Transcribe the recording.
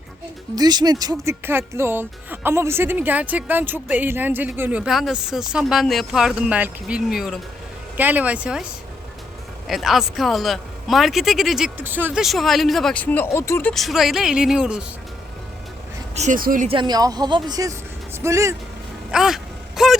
Düşme, çok dikkatli ol. Ama bir şey değil mi? Gerçekten çok da eğlenceli görünüyor. Ben de sığsam ben de yapardım belki, bilmiyorum. Gel yavaş yavaş. Evet, az kaldı. Markete girecektik sözde, şu halimize bak. Şimdi oturduk şurayla eğleniyoruz. Bir şey söyleyeceğim ya. Hava bir şey böyle... Ah koy.